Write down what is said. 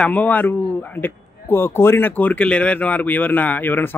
అమ్మవారు అంటే కోరిన కోరికలు నెరవేరిన వారు ఎవరైనా.